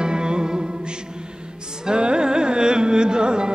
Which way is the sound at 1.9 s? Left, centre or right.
Right.